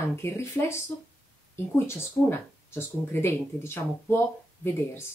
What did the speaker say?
Anche il riflesso in cui ciascun credente, diciamo, può vedersi.